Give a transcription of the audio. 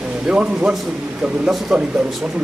Be wantru jua kaburi la Sultani Idarus, wantru